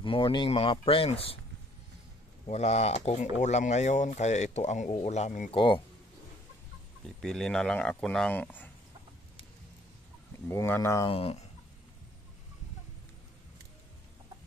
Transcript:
Good morning mga friends. Wala akong ulam ngayon kaya ito ang uulamin ko. Pipili na lang ako ng bunga ng